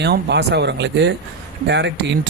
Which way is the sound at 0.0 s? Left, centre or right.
Right.